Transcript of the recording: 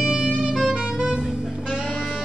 (no speech)